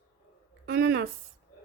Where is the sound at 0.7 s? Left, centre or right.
Right.